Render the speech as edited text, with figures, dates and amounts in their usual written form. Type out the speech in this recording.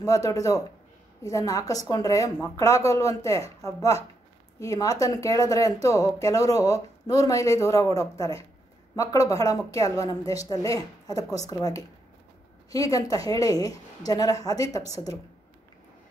ತುಂಬ ದೊಡ್ಡದು, ಇದನ್ನು ಹಾಕಿಸ್ಕೊಂಡ್ರೆ ಮಕ್ಕಳಾಗೋಲ್ವಂತೆ. ಅಬ್ಬಾ, ಈ ಮಾತನ್ನು ಕೇಳಿದ್ರೆ ಅಂತೂ ಕೆಲವರು 100 ಮೈಲಿ ದೂರ ಓಡೋಗ್ತಾರೆ. ಮಕ್ಕಳು ಬಹಳ ಮುಖ್ಯ ಅಲ್ವಾ ನಮ್ಮ ದೇಶದಲ್ಲಿ, ಅದಕ್ಕೋಸ್ಕರವಾಗಿ ಹೀಗಂತ ಹೇಳಿ ಜನರ ಹಾದಿ ತಪ್ಪಿಸಿದ್ರು.